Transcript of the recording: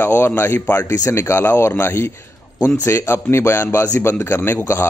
और न ही पार्टी से निकाला और न ही उनसे अपनी बयानबाजी बंद करने को कहा।